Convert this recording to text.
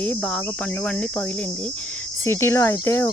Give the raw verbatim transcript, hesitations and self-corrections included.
బాగా పండు పండి పగిలింది. సిటీలో అయితే.